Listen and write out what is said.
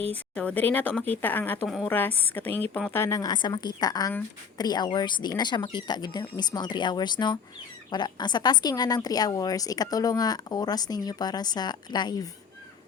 So diri na to makita ang atong oras katong gipangutana nga asa makita ang 3 hours. Di na siya makita gid mismo ang 3 hours, no. Wala ang sa tasking anang 3 hours, ikatulo nga oras ninyo para sa live.